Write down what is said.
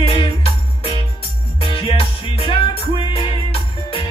Yes, she's a queen.